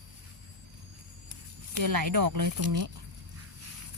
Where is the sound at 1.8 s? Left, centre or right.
Right.